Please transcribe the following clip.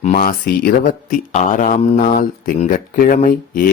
மாசி 26ஆம் நாள் திங்கட்கிழமை.